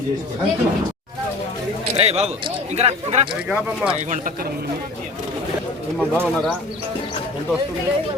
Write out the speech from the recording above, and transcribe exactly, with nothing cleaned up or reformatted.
రే బాబు, ఇంకా ఇంకా పక్కన. బాగున్నారా? ఎంత వస్తుంది?